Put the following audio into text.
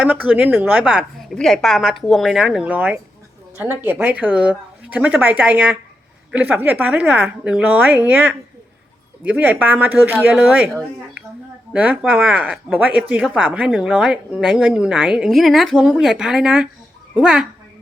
เมื่อคืนนี้100 บาทเดี๋ยวผู้ใหญ่ปามาทวงเลยนะ100ฉันน่ะเก็บไว้ให้เธอ ฉันไม่สบายใจไง ก็เลยฝากผู้ใหญ่ปาไว้เลย100อย่างเงี้ย เดี๋ยวผู้ใหญ่ปามาเธอเคลียร์เลย นะว่าบอกว่า FC เขาฝากมาให้100ไหนเงินอยู่ไหน อย่างนี้เลยนะทวงผู้ใหญ่ปาเลยนะรู้ป่ะ